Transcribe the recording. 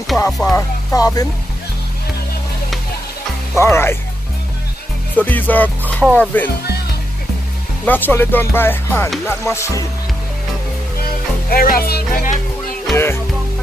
Craft or carving. All right. So these are carving. Naturally done by hand, not machine. Hey, Ross. Yeah.